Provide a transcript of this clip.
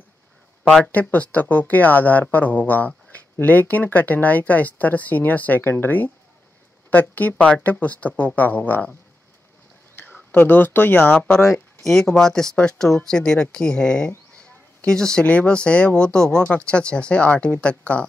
पाठ्य पुस्तकों के आधार पर होगा, लेकिन कठिनाई का स्तर सीनियर सेकेंडरी तक की पाठ्य पुस्तकों का होगा। तो दोस्तों, यहाँ पर एक बात स्पष्ट रूप से दे रखी है कि जो सिलेबस है वो तो होगा कक्षा 6 से 8वीं तक का।